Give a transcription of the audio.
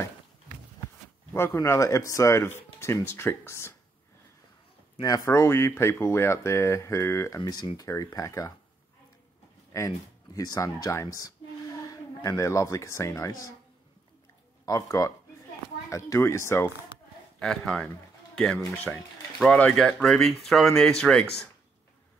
Welcome to another episode of Tim's Tricks. Now, for all you people out there who are missing Kerry Packer and his son James and their lovely casinos, I've got a do-it-yourself at-home gambling machine. Righto, Ruby, throw in the Easter eggs.